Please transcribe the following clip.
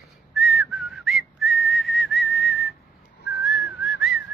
(no speech)